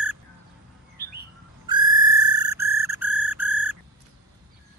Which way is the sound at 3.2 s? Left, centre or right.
Left.